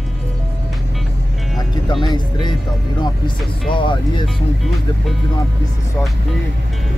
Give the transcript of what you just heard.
Aqui também é estreita, ó, virou uma pista só, ali são duas, depois virou uma pista só aqui.